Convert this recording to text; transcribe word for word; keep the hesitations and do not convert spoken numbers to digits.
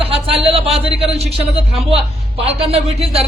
हा चाललेला बाजारीकरण शिक्षणाचं थांबवा. पालकांना वेठीस.